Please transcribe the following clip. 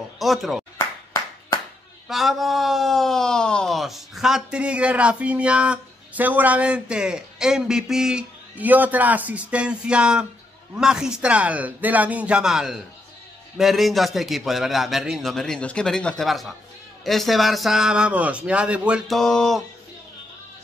Otro. ¡Vamos! Hat-trick de Raphinha, seguramente MVP y otra asistencia magistral de Lamine Yamal. Me rindo a este equipo, de verdad, me rindo, me rindo. Es que me rindo a este Barça. Este Barça, vamos, me ha devuelto.